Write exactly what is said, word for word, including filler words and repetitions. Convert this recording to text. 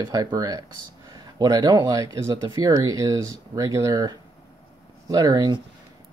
HyperX. What I don't like is that the Fury is regular lettering.